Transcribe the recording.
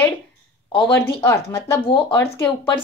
Over the earth, मतलब वो अर्थ के ऊपर।